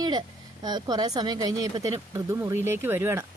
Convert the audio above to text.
പിന്നീട് കുറെ സമയം കഴിഞ്ഞ് കഴിഞ്ഞപ്പോഴത്തേനും ഋതു മുറിയിലേക്ക് വരുവാണ്.